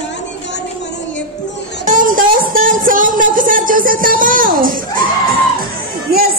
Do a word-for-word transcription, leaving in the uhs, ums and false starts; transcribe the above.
నాని గారిని మనం ఎప్పుడు దోస్తాన్ సాంగ్ ఒకసారి చూసేద్దామా? ఎస్.